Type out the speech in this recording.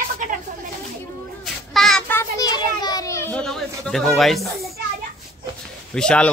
पापा फिर। देखो गाइस, विशाल।